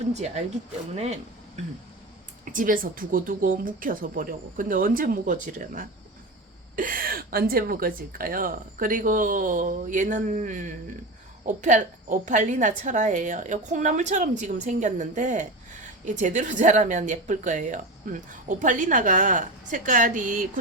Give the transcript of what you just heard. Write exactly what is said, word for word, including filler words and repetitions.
예쁜지 알기 때문에 집에서 두고두고 묵혀서 보려고. 근데 언제 묵어지려나? 언제 묵어질까요? 그리고 얘는 오팔, 오팔리나 철화예요. 콩나물처럼 지금 생겼는데 제대로 자라면 예쁠 거예요. 음, 오팔리나가 색깔이.